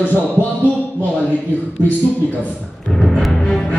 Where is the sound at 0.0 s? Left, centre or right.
Left.